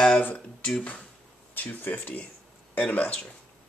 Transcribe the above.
Have dupe 250 and a master.